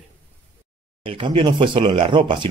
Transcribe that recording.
El cambio no fue solo en la ropa, sino